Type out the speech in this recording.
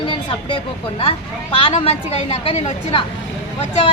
నేను సప్పుడేకోకుండా పానం మంచిగా అయినాక నేను వచ్చే.